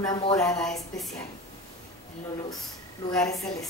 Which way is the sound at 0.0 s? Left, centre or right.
Centre.